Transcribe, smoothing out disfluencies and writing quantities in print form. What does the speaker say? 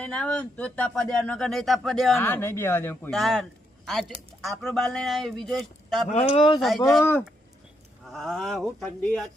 લઈને આવે ને તો જ તાપવા દેવાનું, નકર નહીં તાપવા દેવાનું. હા, નહીં બેહવા દેવાનું કોઈ. તાન આ આપણો બાલ લઈને આવે, બીજો તાપ હો, આઈ જાય. શંભુ. હા, હું ઠંડી આ.